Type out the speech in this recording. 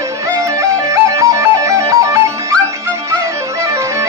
(no speech)